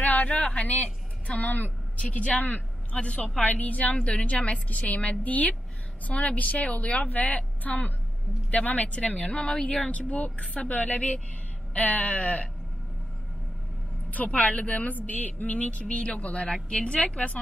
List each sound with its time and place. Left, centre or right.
0.0 s a sound: left
0.5 s a woman's voice: left
14.1 s speech: left